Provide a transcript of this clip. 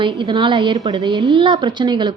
இதனால் ஏற்படுது. எல்லா பிரச்சனைகளுக்கும்.